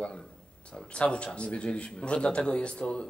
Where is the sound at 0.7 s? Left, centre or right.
Left.